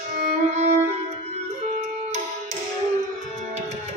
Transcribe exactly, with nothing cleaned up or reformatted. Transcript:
(no speech)